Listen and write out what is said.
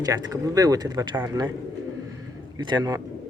Dziadko, by były te dwa czarne. I ten.